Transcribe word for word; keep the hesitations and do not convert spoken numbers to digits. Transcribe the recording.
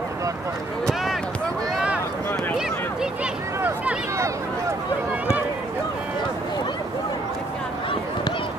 Come on, Allison.